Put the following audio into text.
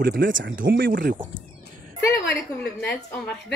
والبنات عندهم ما يوريوكم. السلام عليكم البنات ومرحبا.